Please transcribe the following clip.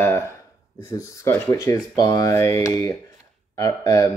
This is Scottish Witches by